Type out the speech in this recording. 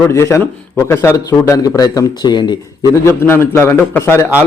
చేశాను, ఒకసారి చూడడానికి ప్రయత్నం చేయండి. ఎందుకు చెప్తున్నాను మిత్రులారంటే ఒక్కసారి.